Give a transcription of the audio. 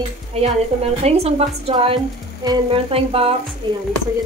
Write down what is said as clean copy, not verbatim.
Ayan, ito meron tayong isang box dyan. And meron tayong box. Ayan, so yun.